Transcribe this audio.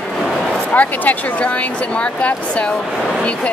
Architecture drawings and markups, so you could